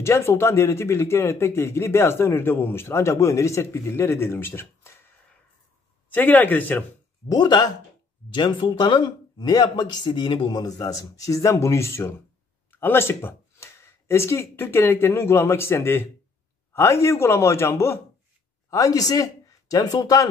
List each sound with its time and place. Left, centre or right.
0.0 s speech: left
6.0 s a man's voice: left
7.2 s speech: left
8.3 s speech: left
18.7 s speech: left